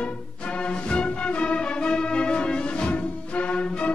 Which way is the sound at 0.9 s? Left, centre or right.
Centre.